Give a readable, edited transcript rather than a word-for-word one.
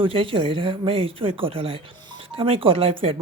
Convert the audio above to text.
ดูเฉยๆนะฮะไม่ช่วยกดอะไร ถ้าไม่กดอะไรเฟซ